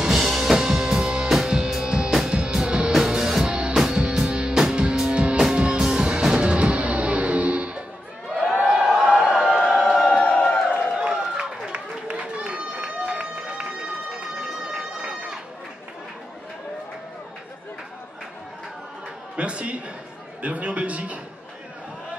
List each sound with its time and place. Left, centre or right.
0.0 s drum kit: centre
1.3 s music: centre
8.4 s a sound: centre
12.1 s run: right
14.7 s run: centre
19.3 s a sound: right